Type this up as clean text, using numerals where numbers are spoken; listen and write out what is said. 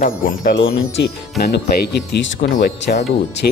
గుంటలో నుంచి నన్ను పైకి తీసుకుని వచ్చాడు.